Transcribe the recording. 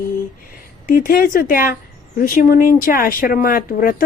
तिथेच त्या ऋषीमुनींच्या आश्रमात व्रत.